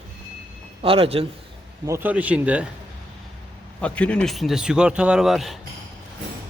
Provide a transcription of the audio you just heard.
Aracın motor içinde akünün üstünde sigortalar var.